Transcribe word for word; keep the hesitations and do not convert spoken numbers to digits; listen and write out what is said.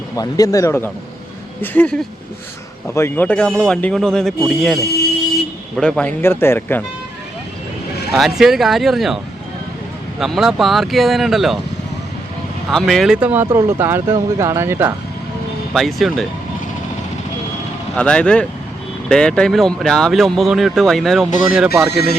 വണ്ടി എന്തായാലും അവിടെ കാണും. അപ്പോൾ ഇങ്ങോട്ടൊക്കെ നമ്മൾ വണ്ടിയും കൊണ്ട് വന്നു കഴിഞ്ഞാൽ കുടുങ്ങിയാനേ. ഇവിടെ ഭയങ്കര തിരക്കാണ്. ആൻസി, ഒരു കാര്യം അറിഞ്ഞോ? നമ്മളാ പാർക്ക് ചെയ്തതിനുണ്ടല്ലോ, ആ മേളിത്തെ മാത്രമേ ഉള്ളൂ, താഴത്തെ നമുക്ക് കാണാഞ്ഞിട്ടാ. പൈസയുണ്ട്. അതായത് ഡേ ടൈമിൽ രാവിലെ ഒമ്പത് മണി തൊട്ട് വൈകുന്നേരം ഒമ്പത് മണി വരെ പാർക്ക് ചെയ്യുന്നതിന്.